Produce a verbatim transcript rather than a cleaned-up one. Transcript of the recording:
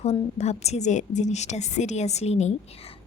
এখন ভাবছি যে জিনিসটা সিরিয়াসলি নেই।